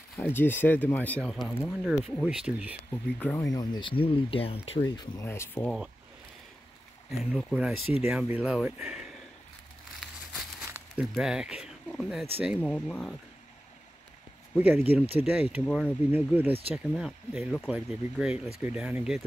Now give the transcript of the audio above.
I just said to myself, I wonder if oysters will be growing on this newly down tree from last fall. And look what I see down below it. They're back on that same old log. We got to get them today. Tomorrow will be no good. Let's check them out. They look like they'd be great. Let's go down and get them.